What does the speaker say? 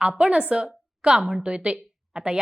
आपण असं का म्हणतोय ते. आता.